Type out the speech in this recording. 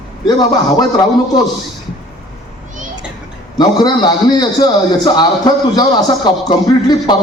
ए बाबा, हवेत राहू नकोस. नोकऱ्या लागली याचा अर्थ तुझ्यावर असा कम्प्लिटली.